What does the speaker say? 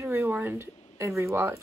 Rewind and rewatch.